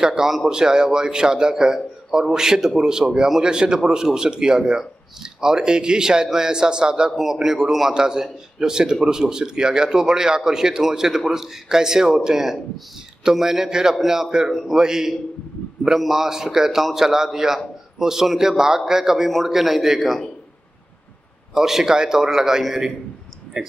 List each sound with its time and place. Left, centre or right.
0.0 s speech: centre
14.5 s a man's voice: centre
14.8 s a man's voice: centre
21.5 s speech: centre